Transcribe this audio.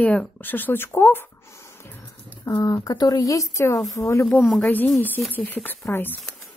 Шашлычков, которые есть в любом магазине сети Fix Price.